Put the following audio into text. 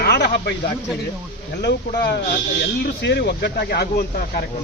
ನಾಡ ಹಬ್ಬ ಇದು. ಆಕ್ಚುಲಿ ಎಲ್ಲವೂ ಕೂಡ ಎಲ್ಲರೂ ಸೇರಿ ಒಗ್ಗಟ್ಟಾಗಿ ಆಗುವಂತಹ ಕಾರ್ಯಕ್ರಮ.